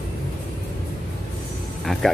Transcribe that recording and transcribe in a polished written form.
Agak.